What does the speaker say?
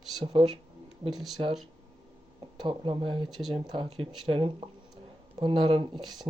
Sıfır bilgisayar toplamaya geçeceğim takipçilerim. Bunların ikisini.